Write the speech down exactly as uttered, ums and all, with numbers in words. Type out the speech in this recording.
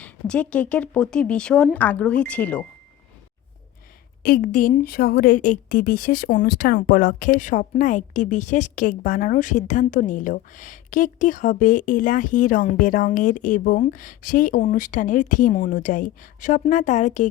যে কেকের প্রতি ভীষণ আগ্রহী ছিল। একদিন শহরের একটি বিশেষ অনুষ্ঠান উপলক্ষে স্বপ্না একটি বিশেষ কেক বানানোর সিদ্ধান্ত নিল। কেকটি হবে এলাহি রং বেরঙের এবং সেই অনুষ্ঠানের থিম অনুযায়ী। স্বপ্না তার কেক।